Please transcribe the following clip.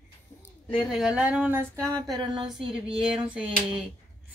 Le regalaron unas camas, pero no sirvieron, se